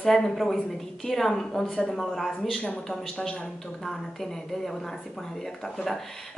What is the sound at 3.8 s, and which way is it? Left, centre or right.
Speech, centre.